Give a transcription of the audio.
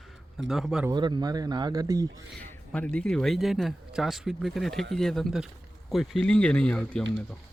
10-12 horn મારે અને આ ગાડી મારી દીકરી વહી જાય ને, ચાર સ્પીડ બ્રેકરે ઠેકી જાય તો અંદર કોઈ ફિલિંગે નહીં આવતી અમને તો.